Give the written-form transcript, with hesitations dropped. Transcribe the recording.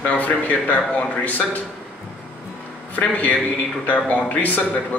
Now from here tap on reset. From here you need to tap on reset network.